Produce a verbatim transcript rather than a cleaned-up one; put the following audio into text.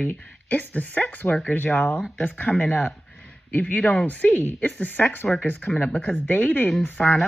It's the sex workers, y'all, that's coming up. If you don't see, it's the sex workers coming up because they didn't sign up.